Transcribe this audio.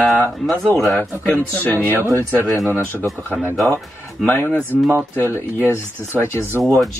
Na Mazurach, w Kętrzynie, okolice Rynu naszego kochanego. Majonez Motyl jest, słuchajcie, z Łodzi.